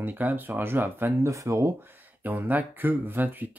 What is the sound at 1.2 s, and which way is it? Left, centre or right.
Speech, right.